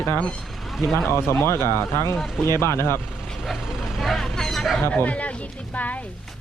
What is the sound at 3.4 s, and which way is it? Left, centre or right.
Vehicle, centre.